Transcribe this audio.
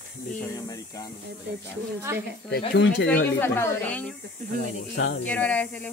Soy americano. Te chunche. Te chunche, dijo Lipe. Salvadoreño. Quiero agradecerle.